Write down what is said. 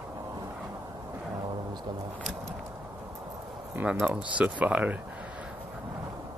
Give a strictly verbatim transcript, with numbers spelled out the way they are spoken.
Oh, one of them's gone off. Man, that was so fiery.